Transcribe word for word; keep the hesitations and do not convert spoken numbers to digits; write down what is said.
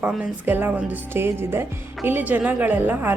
ಪರ್ಫಾರ್ಮೆನ್ಸ್ಗೆಲ್ಲ ಒಂದು ಸ್ಟೇಜ್ ಇದೆ. ಇಲ್ಲಿ ಜನಗಳೆಲ್ಲ.